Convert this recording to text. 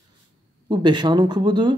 Bu 5A-nın kubudur.